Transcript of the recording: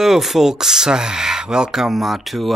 Hello folks, welcome to